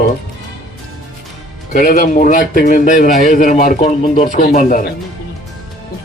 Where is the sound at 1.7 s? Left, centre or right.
Left.